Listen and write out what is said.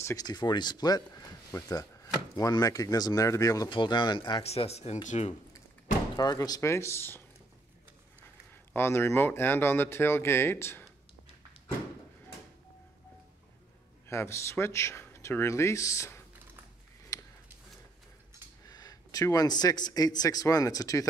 60-40 split with the one mechanism there to be able to pull down and access into cargo space. On the remote and on the tailgate, have switch to release. 216861, it's a